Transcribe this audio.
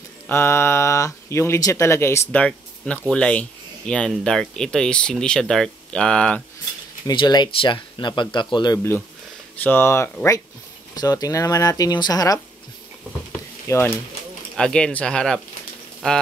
Yung legit talaga is dark na kulay. Yan, dark. Ito is hindi siya dark. Medyo light siya na pagka color blue. So, right. So, tingnan naman natin yung sa harap. Yon. Again, sa harap.